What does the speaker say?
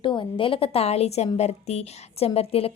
എന്തേലൊക്കെ താളി, ചെമ്പരത്തിയിലൊക്കെ.